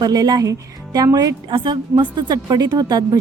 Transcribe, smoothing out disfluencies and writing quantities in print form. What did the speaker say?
वापरलेला आहे, त्यामुळे असं मस्त चटपटीत होतात.